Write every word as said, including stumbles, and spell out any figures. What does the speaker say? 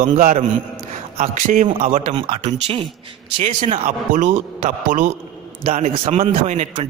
బంగారం అక్షయం అవటం అటుంచి చేసిన అప్పులు తప్పులు దానికి సంబంధమైనటువంటి.